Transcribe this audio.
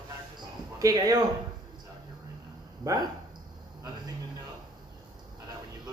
Okay kayo. Ba? Another thing to note that when you look